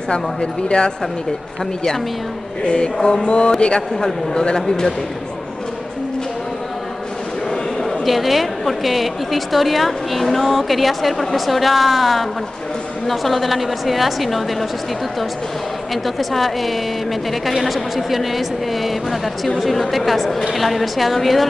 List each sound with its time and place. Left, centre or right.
0.1 s speech: left
2.6 s speech: left
8.0 s a woman's voice: centre
15.9 s a woman's voice: centre